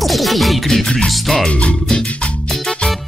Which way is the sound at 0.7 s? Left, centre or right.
Centre.